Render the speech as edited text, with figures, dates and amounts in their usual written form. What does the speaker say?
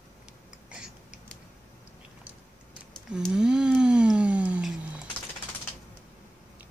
Mmm.